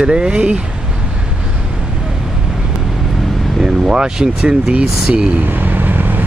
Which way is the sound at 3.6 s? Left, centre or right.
Right.